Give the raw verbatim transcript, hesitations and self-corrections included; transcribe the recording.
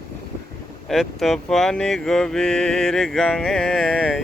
এত পানি গভীর গাঙে।